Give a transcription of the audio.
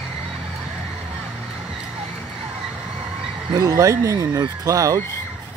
Little lightning in those clouds.